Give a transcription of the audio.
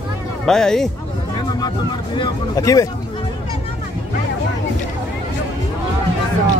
Vaya ahí. Aquí ve.